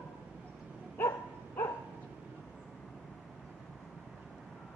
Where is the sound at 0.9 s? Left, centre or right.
Left.